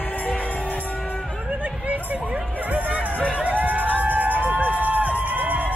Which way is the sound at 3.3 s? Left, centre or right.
Right.